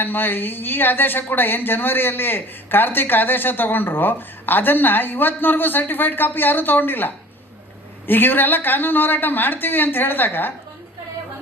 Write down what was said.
ಈ ಆದೇಶ ಕೂಡ ಏನು ಜನವರಿಯಲ್ಲಿ ಕಾರ್ತಿಕ್ ಆದೇಶ ತಗೊಂಡ್ರು, ಅದನ್ನು ಇವತ್ತಿನವರೆಗೂ ಸರ್ಟಿಫೈಡ್ ಕಾಪಿ ಯಾರೂ ತೊಗೊಂಡಿಲ್ಲ. ಈಗ ಇವರೆಲ್ಲ ಕಾನೂನು ಹೋರಾಟ ಮಾಡ್ತೀವಿ ಅಂತ ಹೇಳಿದಾಗ.